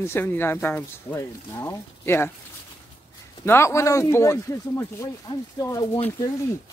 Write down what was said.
79 pounds. Wait, now? Yeah. Not when I was born. You guys get so much weight? I'm still at 130.